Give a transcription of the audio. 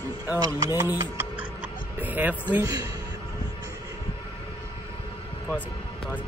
Manny Heffley. Pause it. Pause it.